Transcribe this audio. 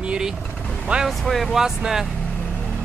Miri. Mają swoje własne.